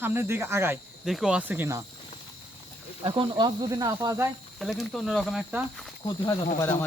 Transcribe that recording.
সামনের দিকে আগাই, দেখি ও আছে কিনা। এখন ওক যদি না পাওয়া যায় তাহলে কিন্তু অন্যরকম একটা ক্ষতি হয়ে যেতে পারে।